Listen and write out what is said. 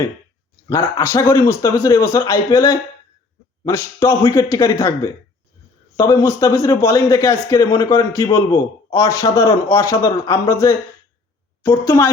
আর আশা করি মুস্তাফিজুর এবছর আইপিএলে মানে টপ উইকেট টেকারই থাকবে। তবে মুস্তাফিজুরের বোলিং দেখে আজকের মনে করেন কি বলবো, অসাধারণ অসাধারণ। আমরা যে প্রথম।